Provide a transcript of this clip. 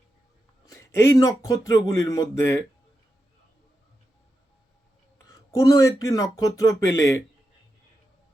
এই নক্ষত্রগুলির মধ্যে কোনো একটি নক্ষত্র পেলে।